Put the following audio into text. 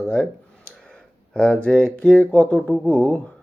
যায় যে কে কতটুকু।